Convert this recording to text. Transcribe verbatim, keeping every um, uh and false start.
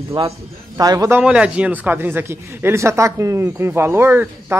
Do lado. Tá, eu vou dar uma olhadinha nos quadrinhos aqui. Ele já tá com, com valor? Tá.